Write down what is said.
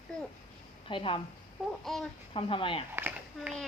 ใครทำ กุ้งเอง ทำทำไมอ่ะ ทำไม